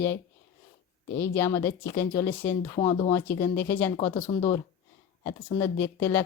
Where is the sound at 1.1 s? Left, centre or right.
Centre.